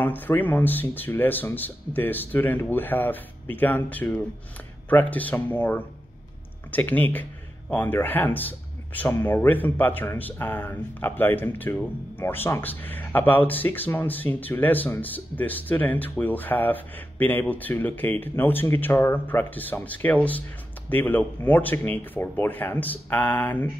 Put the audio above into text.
3 months into lessons, the student will have begun to practice some more technique on their hands, some more rhythm patterns, and apply them to more songs. About 6 months into lessons, the student will have been able to locate notes in guitar, practice some scales, develop more technique for both hands, and